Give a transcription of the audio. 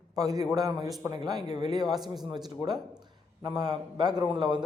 பகுதியை கூட நம்ம யூஸ் பண்ணிக்கலாம். இங்கே வெளியே வாஷிங் மிஷின் வச்சுட்டு கூட நம்ம பேக்ரவுண்டில் வந்து.